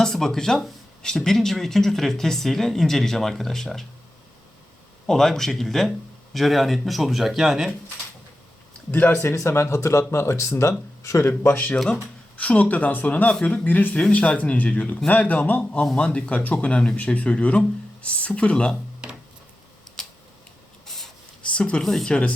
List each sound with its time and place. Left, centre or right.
0.0 s speech: centre
5.0 s speech: centre
8.9 s speech: left
20.8 s spray: centre
21.4 s speech: centre